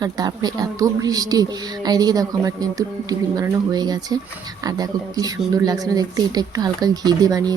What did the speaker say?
আর তারপরে এত বৃষ্টি। আর এদিকে দেখো আমার কিন্তু টিফিন বানানো হয়ে গেছে। আর দেখো কি সুন্দর লাগছে না দেখতে, এটা একটু হালকা ঘি দিয়ে বানিয়ে।